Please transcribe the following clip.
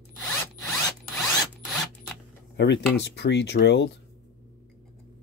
Everything's pre-drilled.